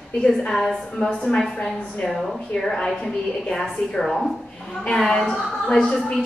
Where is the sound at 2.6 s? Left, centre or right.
Centre.